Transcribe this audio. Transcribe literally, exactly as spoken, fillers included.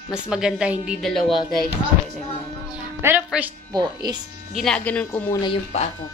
Mas maganda hindi dalawa, guys. Kaya ganyan. Pero first po is, ginaganon ko muna yung paa ko.